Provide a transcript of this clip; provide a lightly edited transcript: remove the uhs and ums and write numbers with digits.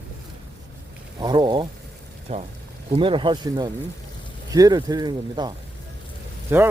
바로 자, 구매를 할 수 있는 기회를 드리는 겁니다.